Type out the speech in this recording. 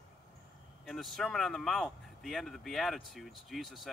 In the Sermon on the Mount, at the end of the Beatitudes, Jesus